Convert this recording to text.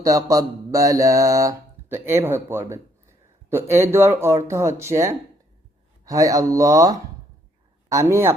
তাকাব্বালা। তো এইভাবে পড়বেন। তো এই দোয়ার অর্থ হচ্ছে, হায় আল্লাহ, আমি।